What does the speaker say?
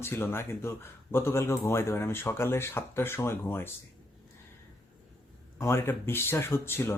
ছিল না, কিন্তু গতকালকেও ঘুমাইতে পারিনি। আমি সকালে 7টার সময় ঘুমাইছি। আমার এটা বিশ্বাস হচ্ছিল।